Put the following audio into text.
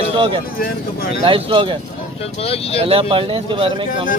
Stock है, live stock है। पहले आप पढ़ लें इसके बारे में।